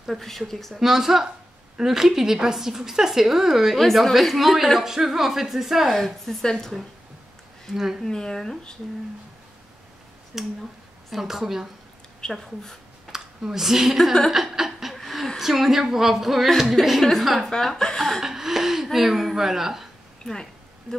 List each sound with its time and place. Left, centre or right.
0.5 s speech: centre
0.7 s a woman's voice: centre
5.9 s a woman's voice: centre
7.7 s a woman's voice: centre
8.0 s speech: centre
10.3 s a woman's voice: centre
12.2 s speech: centre
13.1 s speech: centre
14.3 s a sound: centre
15.3 s a woman's voice: centre
16.8 s speech: centre
17.2 s a woman's voice: centre
18.2 s gasp: centre
18.9 s a woman's voice: centre